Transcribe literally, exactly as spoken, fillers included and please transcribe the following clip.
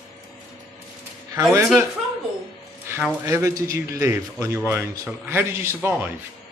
However, O T crumble. However did you live on your own? So how did you survive?